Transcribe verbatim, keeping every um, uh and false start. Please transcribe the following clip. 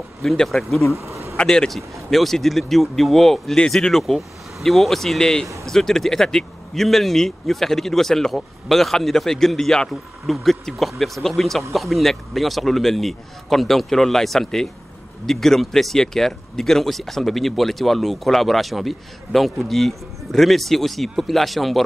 Duñ def rek lu dul adhéré ci, mais aussi di di di woo les élus locaux, di woo aussi les autorités étatiques yu mel nii, ñu fexe di ci dugal seen loxo ba nga xam ni dafay gën di yaatu, du gëj ci gox bi, parce que gox bi ñu sox gox bi ñu nekk dañoo soxla lu mel nii. Kon donc ci loolu laay santé, di gërëm Précieux Care, di gërëm aussi Assane Ba bi ñu boole ci wàllu collaboration bi, donc di remercier aussi population Mboro.